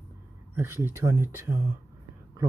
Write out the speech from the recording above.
Actually turn it.